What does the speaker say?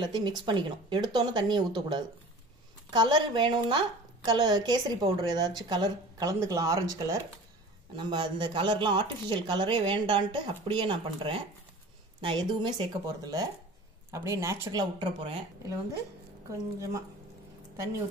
எல்லாத்தையும் மிக்ஸ் பண்ணிக்கணும். எடுத்தோன்னே தண்ணியை ஊற்றக்கூடாது. கலர் வேணும்னா கேசரி பவுடர் ஏதாச்சும் கலர் கலந்துக்கலாம், ஆரஞ்சு கலர். நம்ம அந்த கலர்லாம் ஆர்டிஃபிஷியல் கலரே வேண்டான்ட்டு அப்படியே நான் பண்ணுறேன். நான் எதுவுமே சேர்க்க போகிறதில்ல, அப்படியே நேச்சுரலாக விட்டுற போகிறேன். இதில் வந்து கொஞ்சமாக தண்ணி.